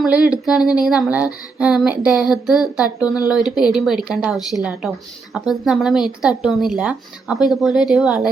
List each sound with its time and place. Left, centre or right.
0.0 s speech: centre
3.0 s speech: centre
3.2 s speech: centre